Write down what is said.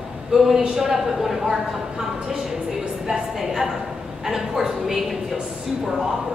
But when he showed up at one of our competitions, it was the best thing ever. And of course, we made him feel super awkward.